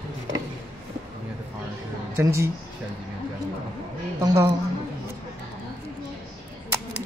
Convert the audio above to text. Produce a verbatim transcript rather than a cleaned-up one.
真机，当当。